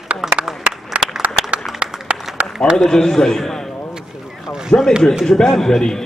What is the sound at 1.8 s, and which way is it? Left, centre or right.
Applause, right.